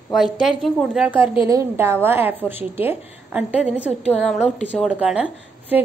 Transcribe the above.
White ആയിരിക്കും കൂടുതൽ ആൾക്കാരുടെ ഉണ്ടാവുക A4 sheet. എന്നിട്ട് ഇതിന് ചുറ്റും നമ്മൾ ഒട്ടിച്ച് കൊടുക്കുകയാണ്.